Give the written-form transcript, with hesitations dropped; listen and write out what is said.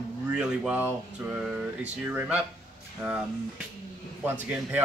Really well to a ECU remap. Once again, power.